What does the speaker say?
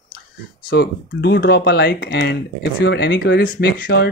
So do drop a like, and if you have any queries, make sure